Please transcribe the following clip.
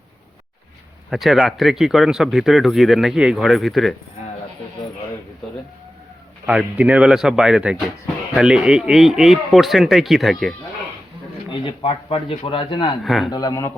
আচ্ছা, রাত্রে কি করেন? সব ভিতরে ঢুকিয়ে দেন নাকি এই ঘরের ভিতরে? হ্যাঁ, রাত্রে সব ঘরের ভিতরে। আর দিনের বেলা সব বাইরে থাকে। তাহলে এই এই এই পোর্শনটাই কি থাকে? এই যে পাট পাট যে করা আছে না, হ্যাঁ। মনে।